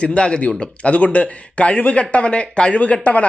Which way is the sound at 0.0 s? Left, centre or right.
Left.